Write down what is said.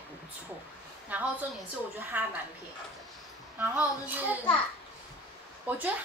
不错。然后重点是我觉得它还蛮便宜的。然后就是我觉得。